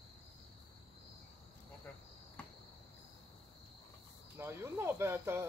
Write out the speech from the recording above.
Okay. Now you know better.